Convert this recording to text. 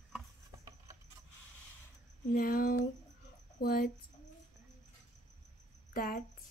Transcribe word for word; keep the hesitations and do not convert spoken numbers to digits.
Now what that.